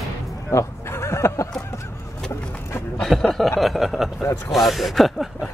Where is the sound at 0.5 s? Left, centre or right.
Left.